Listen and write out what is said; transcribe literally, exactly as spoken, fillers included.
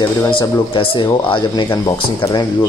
Everyone, सब लोग कैसे हो? आज अपने एक अनबॉक्सिंग कर रहे हैं वीवो।